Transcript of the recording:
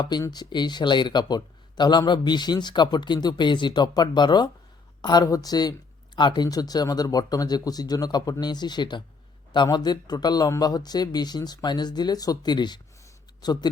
Inch এই সেলাইয়ের কাপড়। তাহলে আমরা 20 ইঞ্চ কাপড় কিন্তু পেয়েছি, টপ পার্ট 12 আর হচ্ছে 8 ইঞ্চ হচ্ছে আমাদের বটমে যে কুচির জন্য কাপড় নিয়েছি সেটা। তা আমাদের টোটাল লম্বা হচ্ছে 20 ইঞ্চ মাইনাস দিলে 36।